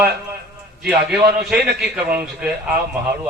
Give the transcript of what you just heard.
જે આગેવાનો છે એ નક્કી કરવાનું છે કે આ મહાડું.